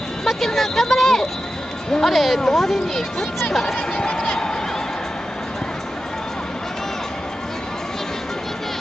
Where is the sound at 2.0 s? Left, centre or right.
Centre.